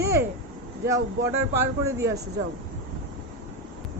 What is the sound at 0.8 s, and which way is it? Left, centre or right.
Speech, centre.